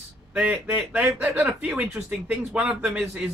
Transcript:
They've done a few interesting things. One of them is